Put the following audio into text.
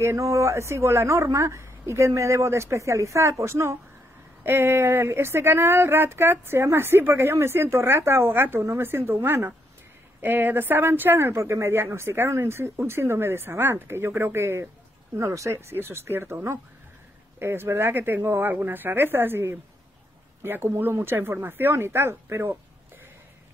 No sigo la norma y que me debo de especializar, pues no. Este canal, Ratcat, se llama así porque yo me siento rata o gato, no me siento humana. The Savant Channel, porque me diagnosticaron un síndrome de Savant, que yo creo que, no lo sé si eso es cierto o no. Es verdad que tengo algunas rarezas y acumulo mucha información y tal, pero